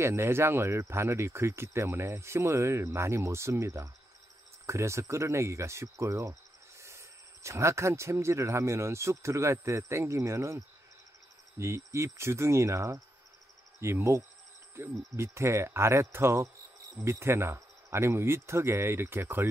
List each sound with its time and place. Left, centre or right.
0.0 s speech: right